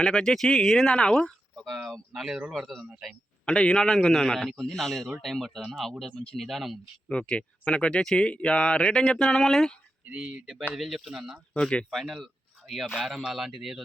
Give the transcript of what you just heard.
మనకు వచ్చేసి ఈనిందా ఆవు? ఒక 4-5 రోజులు పడుతుంది అన్న టైం. అంటే ఈనాడానికి ఉంది అనమాట. దానికి ఉంది, 4-5 రోజులు టైం పడుతుంది అన్న. ఆవు కూడా మంచి నిదానం ఉంది. ఓకే, మనకు వచ్చేసి రేట్ ఏం చెప్తున్నాను మళ్ళీ? ఇది 75,000 చెప్తున్నా అన్న. ఓకే. ఫైనల్ ఇక బేరం అలాంటిది ఏదో.